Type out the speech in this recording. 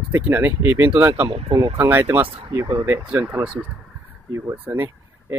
素敵なね、イベントなんかも今後考えてますということで、非常に楽しみということですよね。